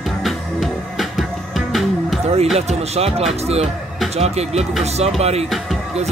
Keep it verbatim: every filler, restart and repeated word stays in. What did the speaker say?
thirty left on the shot clock still. Jokic looking for somebody. Gives